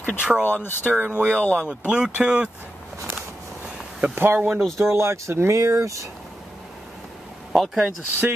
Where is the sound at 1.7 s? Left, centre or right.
Centre.